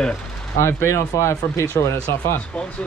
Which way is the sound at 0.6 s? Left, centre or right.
Left.